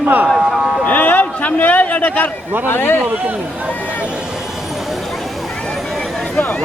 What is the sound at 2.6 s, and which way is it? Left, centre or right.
Speech, left.